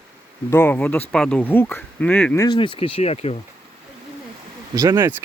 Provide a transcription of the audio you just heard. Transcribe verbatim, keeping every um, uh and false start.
До водоспаду Гук, Ни- Нижницький чи як його? Женецький.